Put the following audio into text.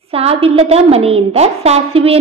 ಸಾವಿಲ್ಲದ ಮನೆಯಿಂದ ಸಾಸಿವೆ.